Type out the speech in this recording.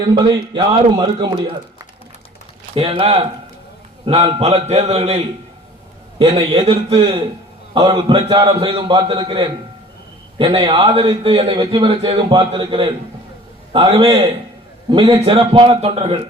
என்பதை யாரும் மறுக்க முடியாது. ஏன்னா நான் பல தேர்தல்களில் என்னை எதிர்த்து அவர்கள் பிரச்சாரம் செய்தும் பார்த்திருக்கிறேன், என்னை ஆதரித்து என்னை வெற்றி பெற செய்தும் பார்த்திருக்கிறேன். ஆகவே மிக சிறப்பான தொண்டர்கள்.